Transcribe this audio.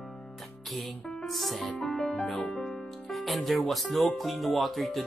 The king said no. And there was no clean water to